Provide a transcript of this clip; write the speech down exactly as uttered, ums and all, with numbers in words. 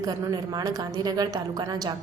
ઘરનું નિર્માણ ગાંધીનગર તાલુકાના.